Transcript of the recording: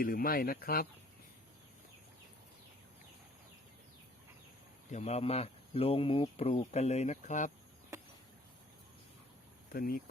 หรือไม่นะครับ เดี๋ยวเรามาลงมือปลูกกันเลยนะครับ ตัวนี้